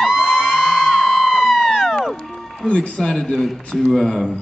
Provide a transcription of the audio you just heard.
Really excited to